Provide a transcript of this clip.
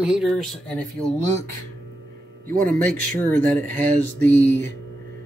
Heaters, and if you look, you want to make sure that it has the